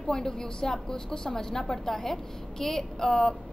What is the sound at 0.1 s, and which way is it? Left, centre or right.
A woman's voice, centre.